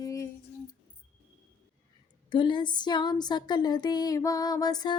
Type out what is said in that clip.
తులస్యాం సకలదేవావస.